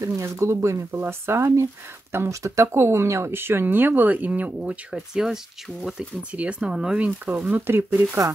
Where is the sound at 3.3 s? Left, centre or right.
Right.